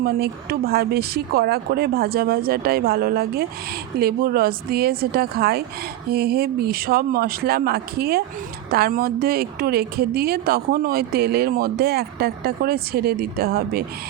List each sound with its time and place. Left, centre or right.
0.0 s a woman's voice: right